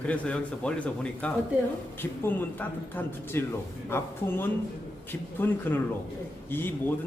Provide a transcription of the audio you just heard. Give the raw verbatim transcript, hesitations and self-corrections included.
그래서 여기서 멀리서 보니까 어때요? 기쁨은 따뜻한 붓질로, 아픔은 깊은 그늘로, 이 모든.